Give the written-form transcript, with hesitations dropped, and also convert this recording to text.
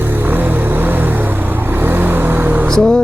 So